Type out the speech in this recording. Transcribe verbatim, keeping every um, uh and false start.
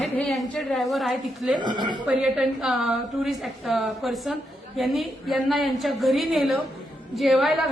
हे यांचे ड्रायव्हर आहेत इथले पर्यटन टुरिस्ट पर्सन. यांनी यांना यांच्या घरी नेलं, जेवायला.